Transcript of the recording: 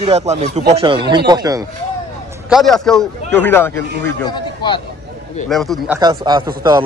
Direto lá mesmo, tu postando, o menino postando. Cadê as que eu vi lá no vídeo ontem? Leva tudo. As tuas costelas.